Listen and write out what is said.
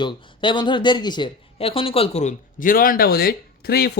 তাই বন্ধুরা, দের কিসের, এখনই কল করুন 01883।